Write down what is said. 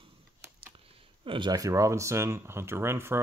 Jackie Robinson, Hunter Renfroe.